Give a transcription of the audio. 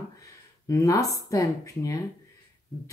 Następnie